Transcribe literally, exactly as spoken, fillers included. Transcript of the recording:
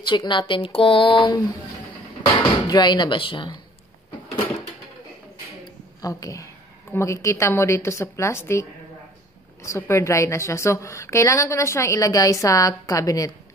Check natin kung dry na ba siya. Okay. Kung makikita mo dito sa plastic, super dry na siya. So, kailangan ko na siyang ilagay sa cabinet.